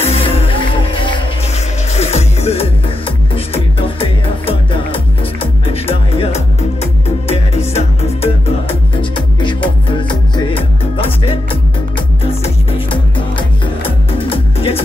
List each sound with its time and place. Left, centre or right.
0.0 s music: left
12.3 s music: left